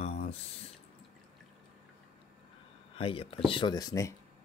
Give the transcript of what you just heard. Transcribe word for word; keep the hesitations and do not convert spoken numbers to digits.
す。はい、やっぱり白ですね。